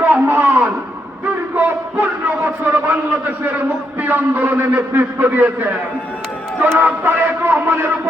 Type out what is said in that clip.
রহমান দীর্ঘ 15 বছর বাংলাদেশের মুক্তি আন্দোলনে নেতৃত্ব দিয়েছেন। জনাব তারেক রহমানের উপর।